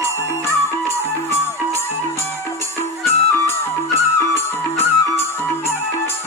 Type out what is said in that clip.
(no speech)